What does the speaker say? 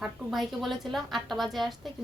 হাট্টু ভাইকে বলেছিলাম 8টা বাজে আসতে।